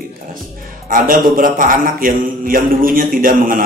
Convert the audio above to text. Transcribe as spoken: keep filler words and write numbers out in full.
Ada beberapa anak yang yang dulunya tidak mengenal.